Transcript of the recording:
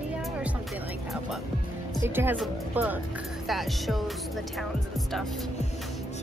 Or something like that, but Victor has a book that shows the towns and stuff.